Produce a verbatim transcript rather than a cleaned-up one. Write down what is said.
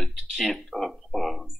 Qui est euh, euh,